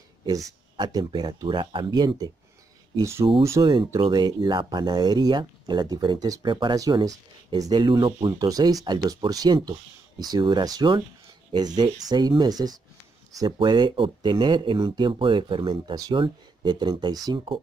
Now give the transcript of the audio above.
Es a temperatura ambiente y su uso dentro de la panadería en las diferentes preparaciones es del 1.6 al 2% y su duración es de 6 meses. Se puede obtener en un tiempo de fermentación de 35.